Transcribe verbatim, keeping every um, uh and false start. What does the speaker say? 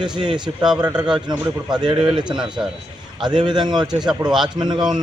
వచ్చేసి షిఫ్ట్ ఆపరేటర్గా వచ్చినప్పుడు ఇప్పుడు పదిహేడు వేలు ఇస్తున్నారు సార్. అదేవిధంగా వచ్చేసి అప్పుడు వాచ్మెన్గా ఉన్న.